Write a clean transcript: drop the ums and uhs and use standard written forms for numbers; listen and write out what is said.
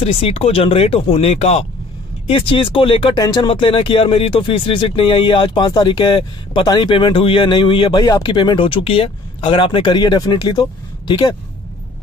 Receipt को generate होने का। इस चीज़ को लेकर टेंशन मत लेना कि यार मेरी तो फीस रिसीट नहीं आई है, आज 5 तारीख है, पता नहीं पेमेंट हुई है नहीं हुई है। भाई आपकी पेमेंट हो चुकी है अगर आपने करी है डेफिनेटली तो ठीक है।